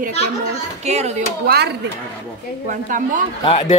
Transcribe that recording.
Mire qué mosquero, Dios guarde. Cuánta mosca. Ah,